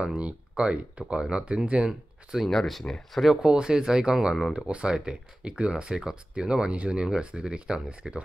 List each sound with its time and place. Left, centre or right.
0.1 s speech: right
1.9 s speech: centre
3.2 s speech: centre
4.6 s speech: right; by 8.2 s centre